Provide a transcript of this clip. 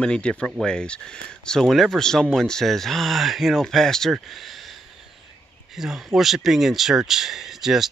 Many different ways. So whenever someone says, you know, Pastor, you know, worshiping in church just